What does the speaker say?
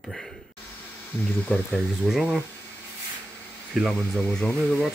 Drukarka już złożona. Filament założony, zobacz.